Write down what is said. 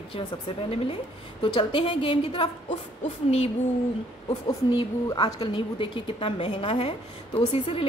सबसे पहले मिले। तो चलते हैं गेम की तरफ। उफ उफ नींबू, उफ उफ नींबू। आजकल नींबू देखिए कितना महंगा है, तो उसी से।